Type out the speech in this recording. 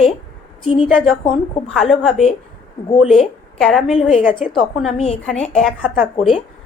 চিনিটা যখন খুব ভালোভাবে গলে ক্যারামেল হয়ে গেছে, তখন আমি এখানে এক হাতা করে।